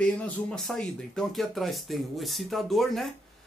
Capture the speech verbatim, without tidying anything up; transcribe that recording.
Apenas uma saída. Então aqui atrás tem o excitador, né?